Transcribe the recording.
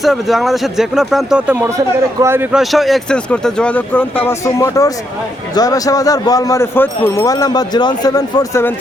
বাংলাদেশের যে কোনো প্রান্ত হতে মোটরসাইকেল গাড়ি ক্রয় বিক্রয় সহ এক্সচেঞ্জ করতে যোগাযোগ করুন তাবাসসুম মোটরস, জয়পাশা বাজার, বোয়ালমারী, ফরিদপুর। Mobile number 01747।